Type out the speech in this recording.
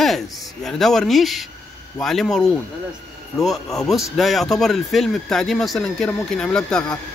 يعني ده ورنيش وعليه مارون، اللي هو بص ده يعتبر الفيلم بتاع دي مثلا كده ممكن يعملها بتاع.